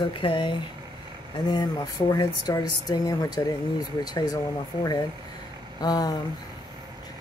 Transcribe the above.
Okay. And then my forehead started stinging, which I didn't use witch hazel on my forehead.